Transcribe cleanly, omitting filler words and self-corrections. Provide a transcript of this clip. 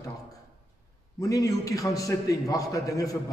Taak. Moenie in die hoekie gaan sit en wag dat dinge verby.